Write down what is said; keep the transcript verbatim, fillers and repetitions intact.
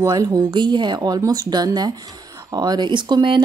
Boil हो गई है, ऑलमोस्ट डन है। और इसको मैं।